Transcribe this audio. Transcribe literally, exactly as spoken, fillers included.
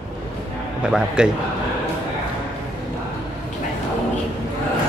Không phải bài học kỳ.